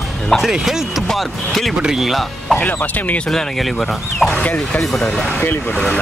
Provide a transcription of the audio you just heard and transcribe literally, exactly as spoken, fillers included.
சரி, health park கேள்விப்பட்டிருக்கீங்களா? இல்லை, ஃபஸ்ட் டைம் நீங்கள் சொல்லி தான் நான் கேள்விப்படுறேன். கேள்வி கேள்விப்பட்டதில்லை. கேள்விப்பட்டதில்லை.